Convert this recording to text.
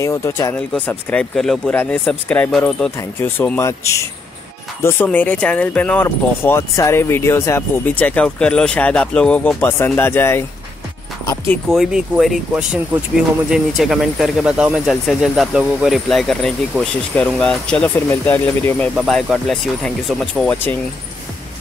हो तो चैनल को सब्सक्राइब कर लो, पुराने सब्सक्राइबर हो तो thank you so much. दोस्तों मेरे चैनल पे ना और बहुत सारे वीडियोस हैं, आप वो भी चेकआउट कर लो, शायद आप लोगों को पसंद आ जाए। आपकी कोई भी क्वेरी क्वेश्चन कुछ भी हो मुझे नीचे कमेंट करके बताओ, मैं जल्द से जल्द आप लोगों को रिप्लाई करने की कोशिश करूंगा। चलो फिर मिलते हैं अगले वीडियो में। Bye bye, God bless you, thank you so much for watching.